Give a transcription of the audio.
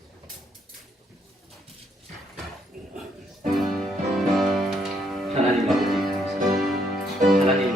하나님 아버지 감사합니다. 하나님.